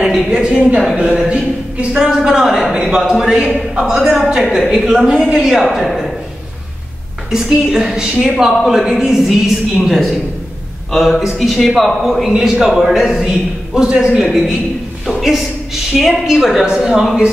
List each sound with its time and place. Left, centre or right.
0.0 s a woman's voice: centre
1.3 s speech: right
2.0 s a woman's voice: centre
7.2 s a woman's voice: centre